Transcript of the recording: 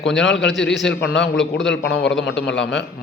கொஞ்ச நாள் கழிச்சு ரீசேல் பண்ணால் உங்களுக்கு கூடுதல் பணம் வரது மட்டும் இல்லாமல்.